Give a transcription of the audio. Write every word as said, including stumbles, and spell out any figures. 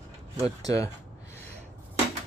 But uh,